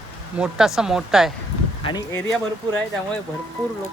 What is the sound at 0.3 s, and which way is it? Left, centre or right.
Speech, centre.